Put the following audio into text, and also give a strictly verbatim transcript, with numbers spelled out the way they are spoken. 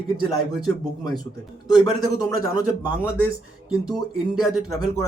Ticket যে live হয়েছে বুক মাই শোতে। তো এবারে দেখো, তোমরা জানো যে বাংলাদেশ কিন্তু ইন্ডিয়া যে ট্রাভেল করা।